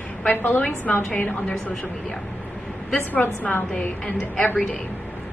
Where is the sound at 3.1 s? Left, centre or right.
Left.